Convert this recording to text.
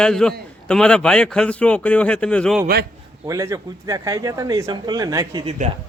જો તમારા ભાઈએ ખર્ચો કર્યો છે, તમે જો ભાઈ, ઓલે જે કૂતરા ખાઈ ગયા હતા ને એ સંપલને નાખી દીધા.